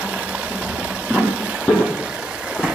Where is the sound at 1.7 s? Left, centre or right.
Left.